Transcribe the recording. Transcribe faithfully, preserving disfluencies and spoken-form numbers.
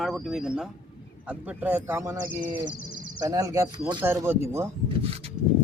ಮಾಡಿಬಿಟ್ಟಿವಿ ಇದನ್ನು. ಅದು ಬಿಟ್ಟರೆ ಕಾಮನ್ ಆಗಿ ಪೆನಲ್ ಗ್ಯಾಪ್ಸ್ ನೋಡ್ತಾ ಇರ್ಬೋದು ನೀವು.